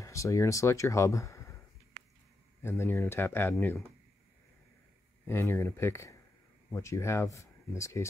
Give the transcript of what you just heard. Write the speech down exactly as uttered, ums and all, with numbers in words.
So you're gonna select your hub, and then you're gonna tap Add New. And you're gonna pick what you have. In this case,